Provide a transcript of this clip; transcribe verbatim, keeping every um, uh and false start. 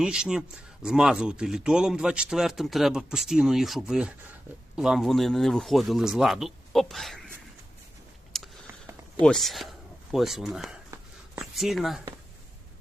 Змазувати літолом двадцять четвертим треба постійно їх, щоб ви, вам вони не виходили з ладу. Оп. Ось, ось вона суцільна.